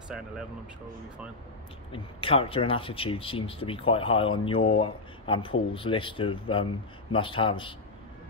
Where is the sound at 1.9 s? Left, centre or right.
Left.